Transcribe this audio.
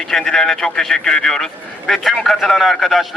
Kendilerine çok teşekkür ediyoruz. Ve tüm katılan arkadaşlar.